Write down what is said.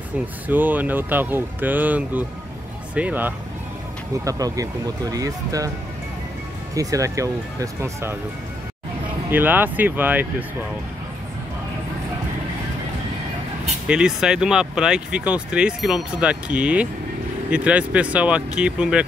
Funciona ou tá voltando, sei lá. Perguntar pra alguém, pro motorista. Quem será que é o responsável? E lá se vai, pessoal. Ele sai de uma praia que fica uns 3 km daqui e traz o pessoal aqui pro mercado.